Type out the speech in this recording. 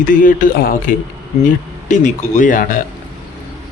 ഇത് കേട്ട് ആകെ ഞെട്ടി നിൽക്കുകയാണ്.